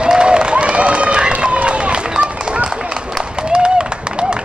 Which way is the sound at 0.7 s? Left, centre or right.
Right.